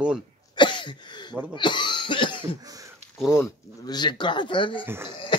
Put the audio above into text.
كورونا برضه كورونا. مش الكحة تاني.